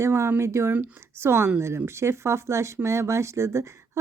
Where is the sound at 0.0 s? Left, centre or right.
Right.